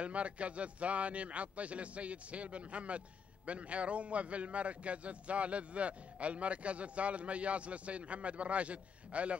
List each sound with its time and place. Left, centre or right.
0.0 s a man's voice: right